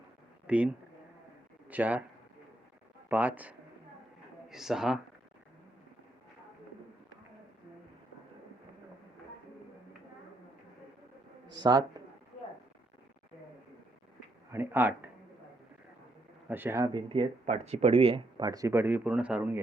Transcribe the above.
3, 4, 5, 6, 7 आणि 8 अशा ह्या भिंती आहेत. पाठची पडवी आहे, पाठची पडवी पूर्ण सारून घ्यायची.